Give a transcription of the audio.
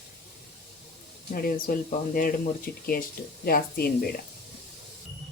ನೋಡಿ, ಒಂದು ಸ್ವಲ್ಪ, ಒಂದು 2-3 ಚಿಟಿಕೆಯಷ್ಟು, ಜಾಸ್ತಿ ಏನು ಬೇಡ.